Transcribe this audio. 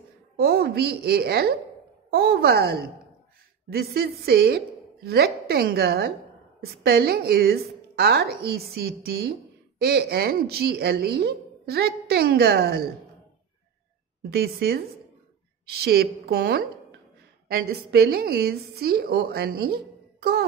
O-V-A-L, oval. This is shape rectangle. Spelling is R-E-C-T-A-N-G-L-E, rectangle. This is shape cone and spelling is C-O-N-E, cone.